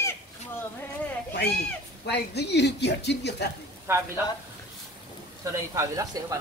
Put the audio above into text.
Quay quay cứ như kiểu chuyên nghiệp thật. Pha Vlog. Sau đây Pha Vlog sẽ.